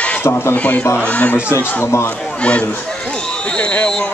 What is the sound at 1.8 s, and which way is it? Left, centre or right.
Speech, left.